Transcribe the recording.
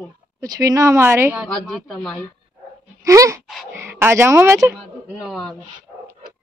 कुछ भी ना हमारे। आ जाऊंगा मैं तो।